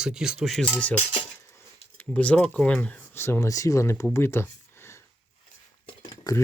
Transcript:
Висоті 160. Без раковин, все вона ціла, не побита.